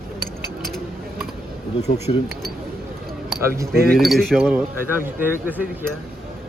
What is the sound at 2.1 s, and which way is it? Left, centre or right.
Speech, left.